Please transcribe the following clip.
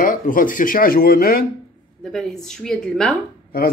Ruxa ad ksiɣ ci ḥaja n waman. دابا نهز شوية د الماء.